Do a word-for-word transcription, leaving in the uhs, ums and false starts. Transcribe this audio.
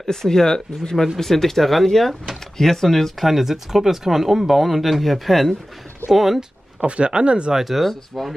Ist hier, muss ich mal ein bisschen dichter ran hier. Hier ist so eine kleine Sitzgruppe, das kann man umbauen und dann hier pennen. Und auf der anderen Seite